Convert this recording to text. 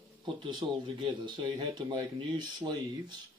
put this all together. So he had to make new sleeves.